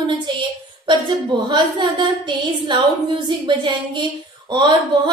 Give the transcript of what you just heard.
होना चाहिए। पर जब बहुत ज्यादा तेज लाउड म्यूजिक बजाएंगे और बहुत